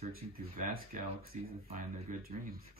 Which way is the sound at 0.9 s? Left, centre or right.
Right.